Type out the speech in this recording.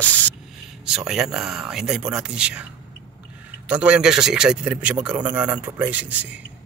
So ayan, hintayin po natin siya. Tuwan-tuwa yun guys kasi excited na rin po siya magkaroon ng non-proof license eh.